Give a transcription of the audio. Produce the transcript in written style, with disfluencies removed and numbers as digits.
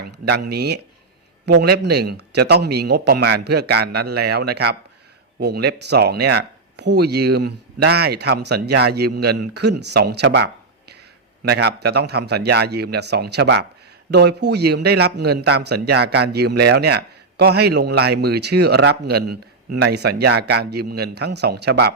ดังนี้ วงเล็บ 1 จะต้องมีงบประมาณเพื่อการนั้นแล้วนะครับ วงเล็บ2เนี่ยผู้ยืมได้ทำสัญญายืมเงินขึ้น 2 ฉบับ นะครับ จะต้องทำสัญญายืมเนี่ย2ฉบับ โดยผู้ยืมได้รับเงินตามสัญญาการยืมแล้วเนี่ยก็ให้ลงลายมือชื่อรับเงินในสัญญาการยืมเงินทั้ง2ฉบับ